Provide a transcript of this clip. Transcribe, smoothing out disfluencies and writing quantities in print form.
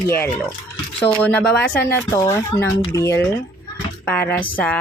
Yellow. So, nabawasan na to ng bill para sa